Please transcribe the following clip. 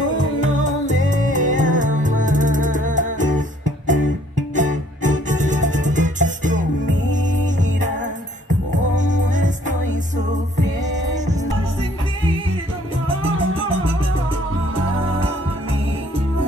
No me amas. Mira cómo estoy sufriendo. Sentir tu amor. Mami.